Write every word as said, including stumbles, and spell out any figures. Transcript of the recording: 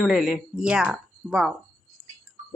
അടിപൊളിയല്ലേ? യാ, വാവ്.